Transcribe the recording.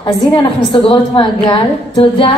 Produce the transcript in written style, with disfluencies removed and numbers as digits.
אז הנה אנחנו סוגרות מעגל. תודה.